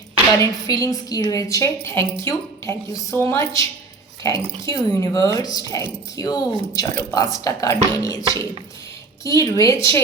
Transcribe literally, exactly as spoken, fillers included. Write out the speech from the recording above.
Current feelings কী রয়েছে? Thank you, thank you so much, thank you universe, thank you. চলো, পাঁচটা card নিয়ে নিয়েছি, কি রয়েছে?